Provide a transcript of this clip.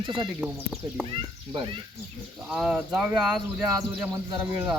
तुमच्यासाठी घेऊ म्हणतो कधी. बरं बरं. जाऊया आज उद्या, आज उद्या म्हणत जरा वेळ.